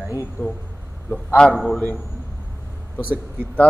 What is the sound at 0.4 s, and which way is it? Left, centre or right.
A man's voice, left.